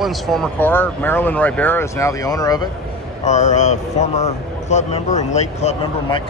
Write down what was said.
Former car, Marilyn Ribera is now the owner of it. Our former club member and late club member, Mike